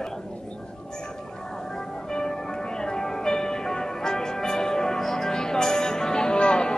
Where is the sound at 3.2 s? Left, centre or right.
Centre.